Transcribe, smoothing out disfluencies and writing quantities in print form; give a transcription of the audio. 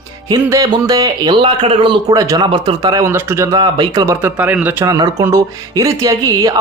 ಹಿಂದೆ ಮುಂದೆ ಎಲ್ಲ ಕಡೆಗಳಲ್ಲೂ ಕೂಡ ಜನ ಬರ್ತಿರ್ತಾರೆ. ಒಂದಷ್ಟು ಜನ ಬೈಕಲ್ಲಿ ಬರ್ತಿರ್ತಾರೆ, ಇನ್ನೊಂದಷ್ಟು ಜನ ನಡ್ಕೊಂಡು ಈ ರೀತಿಯಾಗಿ.